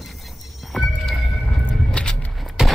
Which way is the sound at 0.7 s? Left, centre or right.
Centre.